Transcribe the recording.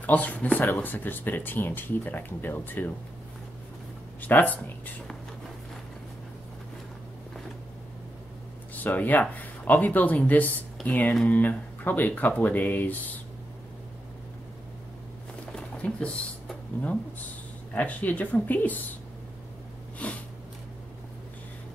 Also from this side it looks like there's a bit of TNT that I can build too. So that's neat. So yeah, I'll be building this in probably a couple of days. I think this, no, it's actually a different piece.